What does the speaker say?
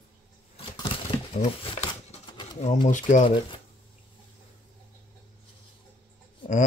Oh, almost got it.